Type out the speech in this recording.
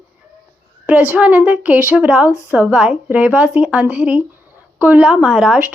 પ્રજાનંદ કેશવરાવ સવાઈ, રહેવાસી અંધેરી, કુર્લા, મહારાષ્ટ્ર.